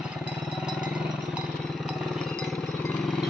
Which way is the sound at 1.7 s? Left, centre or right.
Centre.